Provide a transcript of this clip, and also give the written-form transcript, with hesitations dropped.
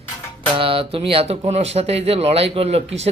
তা তুমি এতক্ষণ ওর সাথে এই যে লড়াই করলো, কিসের?